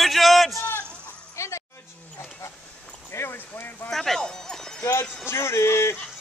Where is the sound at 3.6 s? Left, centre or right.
Left.